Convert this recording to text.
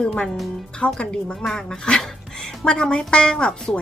คือมันเข้ากันดีมากๆนะคะ มันทำให้แป้งแบบสวย